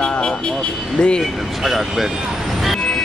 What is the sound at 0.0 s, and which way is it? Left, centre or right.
Vehicle, left.